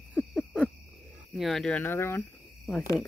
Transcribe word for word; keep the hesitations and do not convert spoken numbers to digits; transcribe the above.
You wanna do another one? I think.